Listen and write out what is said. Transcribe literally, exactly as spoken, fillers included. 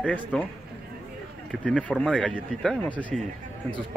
Esto, que tiene forma de galletita, no sé si en sus